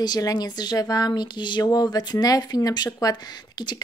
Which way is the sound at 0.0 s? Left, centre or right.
Left.